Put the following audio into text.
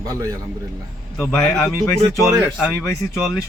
ভালোই আলহামদুলিল্লাহ। তো ভাই আমি তো আমি পাইছি দুপুরের পরে আসছি। আমি পাইছি 44।